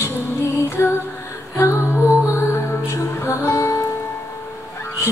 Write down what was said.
是你的，让我完整吧。